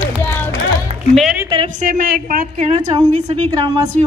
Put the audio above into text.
मेरी तरफ से मैं एक बात कहना चाहूँगी सभी ग्रामवासियों।